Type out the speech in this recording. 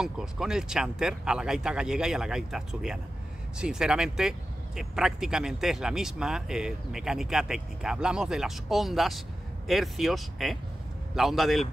Con el chanter a la gaita gallega y a la gaita asturiana. Sinceramente, prácticamente es la misma mecánica técnica. Hablamos de las ondas, hercios, la onda del